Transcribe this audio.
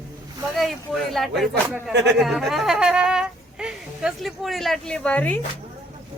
बघा ही पोळी लाटायचा प्रकार बघा. कसली पोळी लाटली भारी.